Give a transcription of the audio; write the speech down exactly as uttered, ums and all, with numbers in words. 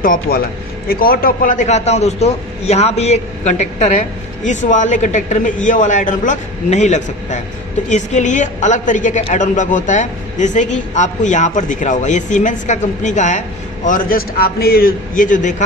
Top वाला। एक और टॉप वाला दिखाता हूँ दोस्तों, यहाँ भी एक कंडक्टर है, इस वाले कंडक्टर में ये वाला add on block नहीं लग सकता है। तो इसके लिए अलग तरीके का add on block होता है, जैसे कि आपको यहाँ पर दिख रहा होगा, ये सीमेंस का कंपनी का है। और जस्ट आपने ये ये जो देखा।